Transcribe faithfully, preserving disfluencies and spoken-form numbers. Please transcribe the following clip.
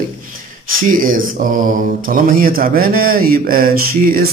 She is، آه طالما هي تعبانة يبقى she is.